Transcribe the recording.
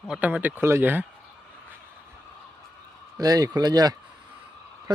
Automatic ખુલે જાય. લે, ખુલે જાય.